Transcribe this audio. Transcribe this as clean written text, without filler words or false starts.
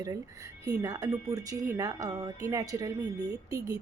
हिना, अनुपूरची हिना, ती नॅचरल मेहंदी आहे, ती घेतली.